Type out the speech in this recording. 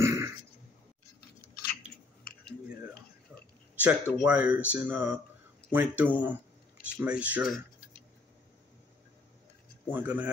Yeah, check the wires and went through them. Just made sure wasn't gonna